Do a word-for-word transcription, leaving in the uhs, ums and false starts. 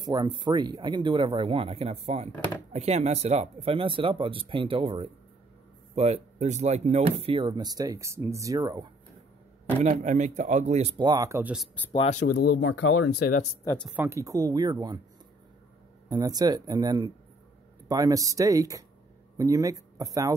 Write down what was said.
I'm free. I can do whatever I want. I can have fun. I can't mess it up. If I mess it up, I'll just paint over it. But there's like no fear of mistakes, and zero. Even if I make the ugliest block, I'll just splash it with a little more color and say that's, that's a funky, cool, weird one. And that's it. And then by mistake, when you make a thousand